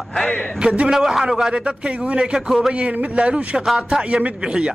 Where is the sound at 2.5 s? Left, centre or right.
Centre.